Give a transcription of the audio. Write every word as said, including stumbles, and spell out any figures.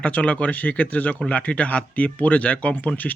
হাঁটাচলা করে, সেক্ষেত্রে যখন লাঠিটা হাত দিয়ে পড়ে যায়, কম্পন সৃষ্টি।